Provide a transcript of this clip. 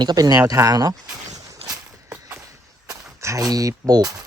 นี่ก็เป็นแนวทางเนาะ ใครปลูก